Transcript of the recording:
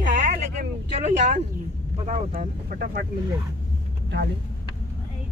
है, लेकिन चलो यहाँ पता होता है ना, फटाफट मिल जाएगी, उठा ले।